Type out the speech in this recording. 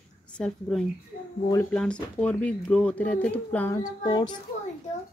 Self growing, वो वाले plants और भी ग्रो होते रहते हैं, तो प्लांट्स पॉट्स।